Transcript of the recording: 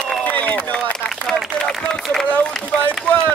¡Qué lindo batallón! Fuerte el aplauso para la última del cuadro.